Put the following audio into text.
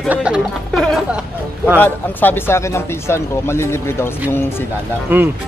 Ang sabi sa akin ng pinsan ko, malilibre daw yung Silala.